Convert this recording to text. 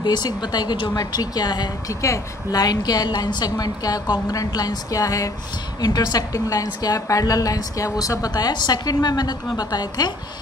Basic बताई कि geometry क्या है, ठीक है, लाइन क्या है, लाइन सेगमेंट क्या है, कॉन्ग्रुएंट लाइंस क्या है, इंटरसेक्टिंग लाइंस क्या है, पैरेलल लाइंस क्या है, वो सब बताया। सेकंड में मैंने तुम्हें बताए थे।